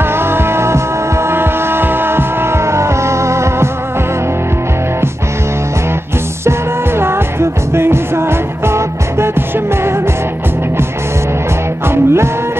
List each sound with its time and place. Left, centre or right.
0.1 s music: right
7.0 s music: right
11.9 s music: right